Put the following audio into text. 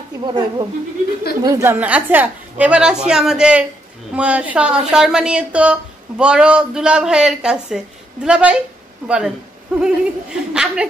কি বড় হইব বুঝলাম না। আচ্ছা, এবার আসি আমাদের সম্মানিত বড় দুলাভাইয়ের কাছে। দুলাভাই বলেন, আপনি।